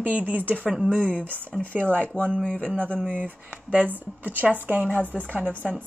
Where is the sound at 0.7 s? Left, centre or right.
Centre.